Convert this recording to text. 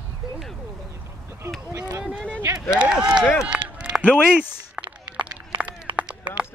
There it is. It's in. Luis!